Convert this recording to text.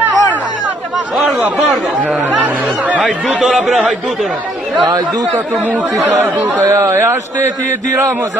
Bardha, bardha. Hajdutora bre, hajdutora. Hajduta të mutit, hajduta, ja, ja shteti Edi Ramës.